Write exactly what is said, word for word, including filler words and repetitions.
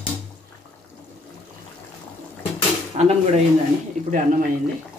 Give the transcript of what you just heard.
అన్నం కూడా అయిందండి, ఇప్పుడే అన్నం అయింది.